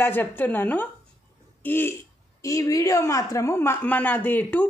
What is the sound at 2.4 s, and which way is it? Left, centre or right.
Speech, left.